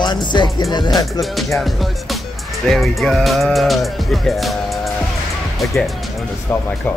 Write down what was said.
1 second and then I flipped the camera. There we go. Yeah. Okay, I'm gonna start my car.